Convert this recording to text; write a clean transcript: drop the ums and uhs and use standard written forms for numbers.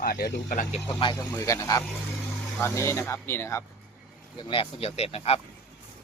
เดี๋ยวดูกำลังเก็บเครื่องไม้เครื่องมือกันนะครับ ตอนนี้นะครับนี่นะครับ เครื่องแรกเพิ่งจะเสร็จนะครับ